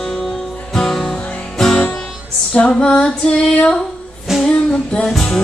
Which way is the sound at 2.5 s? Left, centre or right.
Centre.